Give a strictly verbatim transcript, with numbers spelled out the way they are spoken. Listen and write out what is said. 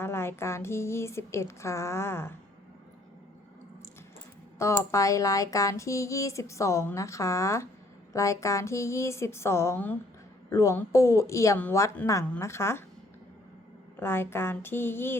รายการที่ยี่สิบเอ็ดค่ะ ต่อไปรายการที่ยี่สิบสองนะคะ รายการที่ยี่สิบสองหลวงปู่เอี่ยมวัดหนังนะคะ รายการที่